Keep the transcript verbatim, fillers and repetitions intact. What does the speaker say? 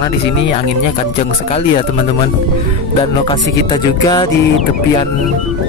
Di sini anginnya kencang sekali ya teman-teman. Dan lokasi kita juga di tepian.